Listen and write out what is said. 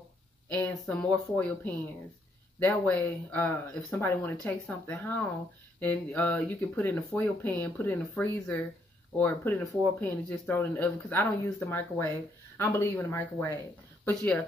and some more foil pans. That way, if somebody want to take something home, then you can put it in a foil pan, put it in the freezer, or put it in a foil pan and just throw it in the oven. Because I don't use the microwave. I don't believe in the microwave. But yeah,